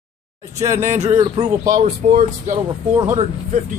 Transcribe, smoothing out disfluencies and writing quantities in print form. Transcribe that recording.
Chad and Andrew here at Approval Power Sports. We've got over 450